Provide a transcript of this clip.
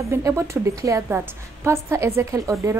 Been able to declare that Pastor Ezekiel Odero